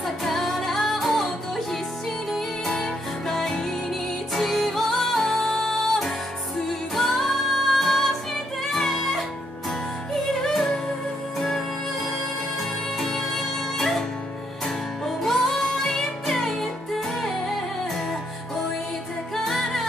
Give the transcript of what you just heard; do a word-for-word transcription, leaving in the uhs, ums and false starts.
逆らおうと必死に毎日を過ごしている。思いって言っておいてから。